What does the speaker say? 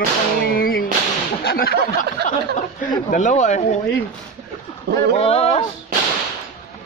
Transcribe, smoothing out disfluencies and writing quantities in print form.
Dalawa eh. Oo eh. Oo.